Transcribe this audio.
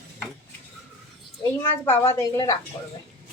এই মাছ বাবা দেখলে রাগ করবে।